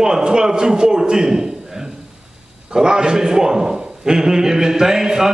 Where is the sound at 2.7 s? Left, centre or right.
Right.